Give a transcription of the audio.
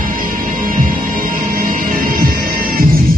(no speech)